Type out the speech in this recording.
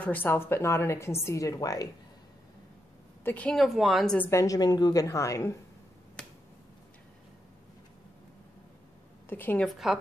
Herself, but not in a conceited way. The King of Wands is Benjamin Guggenheim. The King of Cups.